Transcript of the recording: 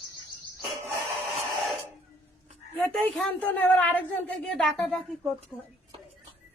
এতেই ক্ষান্ত না, এবার আরেকজনকে গিয়ে ডাকাডাকি করতে হবে।